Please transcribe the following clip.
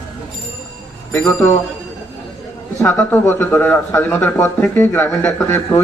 বিগত 77 বছর ধরে স্বাধীনতার পর থেকে গ্রামীণ ডাক্তারদের।